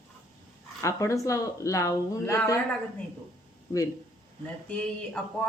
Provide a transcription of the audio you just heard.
आपणच लावून लावायला लागत नाही तो. वेल. न ते आपोआप.